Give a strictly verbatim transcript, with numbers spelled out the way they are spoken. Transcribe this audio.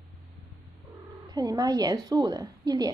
看你妈严肃的，一脸。